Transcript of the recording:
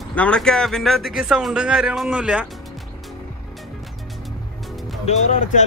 നമ്മുടെ ക്യാബിന്റെ അകത്തേക്ക് സൗണ്ടും കാര്യങ്ങളൊന്നുമില്ല. ഡോർ അടച്ചാൽ.